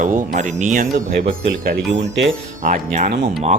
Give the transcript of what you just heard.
మరి నీ యందు భయభక్తులు కలిగి ఉంటే ఆ జ్ఞానము మాకు.